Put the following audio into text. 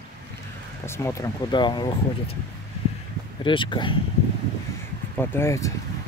Посмотрим, куда он выходит. Речка впадает.